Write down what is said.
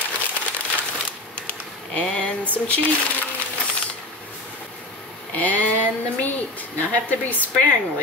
And some cheese. And the meat. Now I have to be sparingly.